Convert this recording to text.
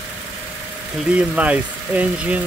Clean, nice engine.